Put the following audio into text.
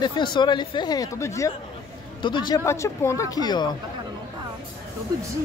Defensora ali ferrenha, todo dia bate ponto aqui, ó. Cara, não tá. Todo dia.